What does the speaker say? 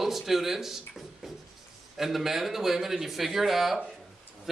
Students and the men and the women, and you figure it out.